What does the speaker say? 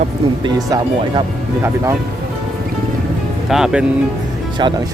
หนุ่มตีสาวหมวยครับนี่ครับพี่น้อง ถ้าเป็นชาวต่าง